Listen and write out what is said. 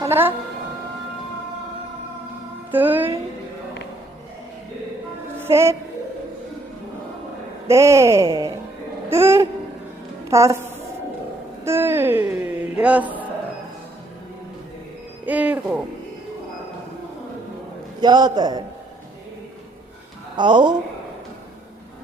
하나, 둘, 셋, 넷, 둘, 다섯, 둘, 여섯, 일곱, 여덟, 아홉.